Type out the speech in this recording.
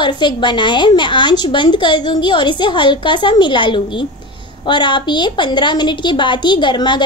Perfect बना है। मैं आंच बंद कर दूंगी और इसे हल्का सा मिला लूँगी। और आप ये 15 मिनट के बाद ही गर्मा।